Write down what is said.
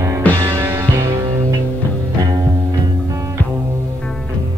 (no speech)